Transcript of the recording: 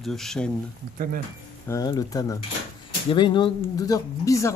De chêne. Le tanin. Hein, le tanin. Il y avait une odeur bizarre.